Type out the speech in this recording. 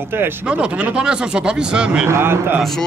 Um teste? Não, também não tô ameaçando, só tô avisando ele. Ah, tá. Eu sou.